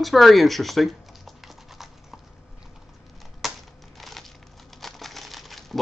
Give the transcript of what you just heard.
Looks very interesting.